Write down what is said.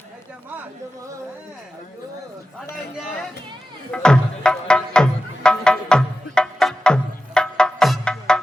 நிஜமா? ஐயோ, வாடா இங்க.